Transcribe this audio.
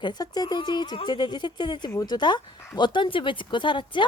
첫째 돼지, 둘째 돼지, 셋째 돼지 모두 다 어떤 집을 짓고 살았죠?